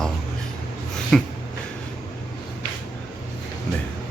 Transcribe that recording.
네.